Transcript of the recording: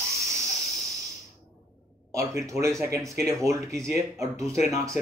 और फिर थोड़े सेकंड्स के लिए होल्ड कीजिए और दूसरे नाक से।